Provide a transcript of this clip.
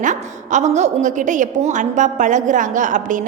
அவங்க உங்ககிட்ட எப்பவும் அன்பாக பழகுறாங்க அப்படின்னு.